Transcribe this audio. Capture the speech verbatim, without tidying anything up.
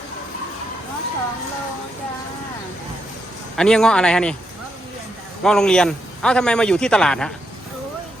เงาะสองโลจ้า อันนี้เงาะอะไรฮะนี่ เงาะโรงเรียน เอ้าทำไมมาอยู่ที่ตลาดฮะ โอ้ย